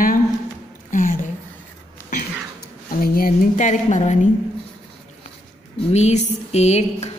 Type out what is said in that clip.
આ હવે અહીંયા આજની તારીખ મારવાની 20/1.